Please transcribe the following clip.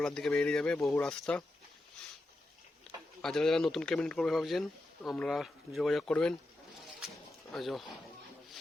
দিকে বেরিয়ে যাবে বহু রাস্তা। আর যারা যারা নতুন ক্যাবিনেট করবে ভাবছেন, আমরা যোগাযোগ করবেন। আজ।